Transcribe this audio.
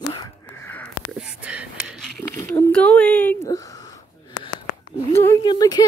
I'm going. I'm going in the cave.